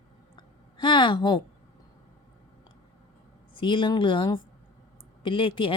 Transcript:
56 สีเหลืองๆ เป็นเลขที่